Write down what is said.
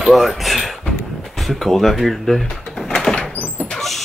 But is it cold out here today?